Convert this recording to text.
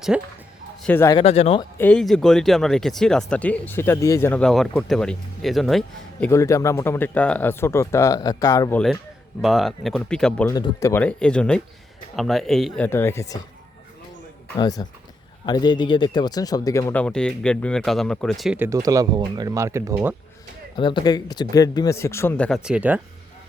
সে জায়গাটা যেন এই যে গলিটি আমরা রেখেছি রাস্তাটি, সেটা দিয়ে যেন ব্যবহার করতে পারি। এজন্যই এই গলিটি আমরা মোটামুটি একটা ছোটো একটা কার বলেন বা কোনো পিক আপ বলেন ঢুকতে পারে, এই জন্যই আমরা এটা রেখেছি। আচ্ছা, আর এই যে এইদিকে দেখতে পাচ্ছেন সবদিকে মোটামুটি গ্রেড বিমের কাজ আমরা করেছি। এটা দোতলা ভবন, এটা মার্কেট ভবন। আমি আপনাকে কিছু গ্রেড বিমের সেকশন দেখাচ্ছি। এটা।